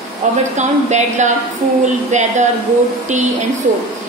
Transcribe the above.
Overcount bad luck, fool, weather, good, tea and soap.